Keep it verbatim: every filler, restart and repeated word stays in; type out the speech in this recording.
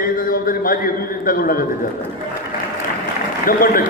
ही जबाबदारी माझी आहे, तुम्ही चिंता करू नका त्याच्यात, शंभर टक्के.